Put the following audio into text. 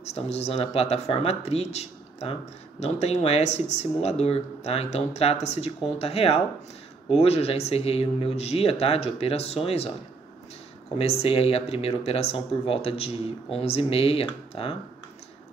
Estamos usando a plataforma Trit, tá? Não tem um S de simulador, tá? Então trata-se de conta real. Hoje eu já encerrei o meu dia, tá? De operações, olha. Comecei aí a primeira operação por volta de 11h30, tá?